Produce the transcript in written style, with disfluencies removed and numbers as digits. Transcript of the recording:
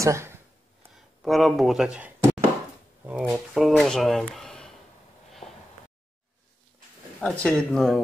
Поработать. Вот, продолжаем. Очередной.